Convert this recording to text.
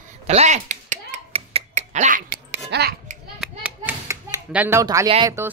चले चले चले, डंडा उठा लिया है तो।